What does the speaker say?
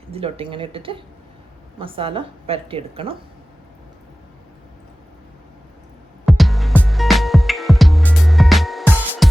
ഇതിലോട്ട് ഇങ്ങനെ ഇട്ടിട്ട് മസാല പുരട്ടിയെടുക്കണം.